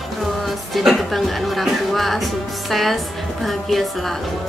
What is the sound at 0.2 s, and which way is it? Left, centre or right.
Speech, centre.